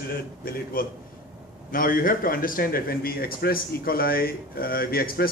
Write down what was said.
Will it work? Now you have to understand that when we express E. coli, we express